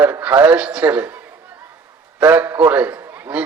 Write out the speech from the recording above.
খায়েশ ছেড়ে ত্যাগ করে।